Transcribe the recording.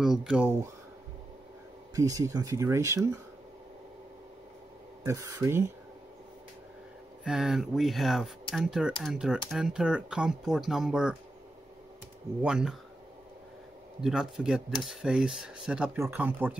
We'll go PC configuration, F3, and we have enter, enter, enter, COM port number 1. Do not forget this phase, set up your COM port.